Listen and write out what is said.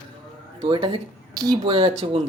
তো এটা থেকে কী বোঝা যাচ্ছে বন্ধু?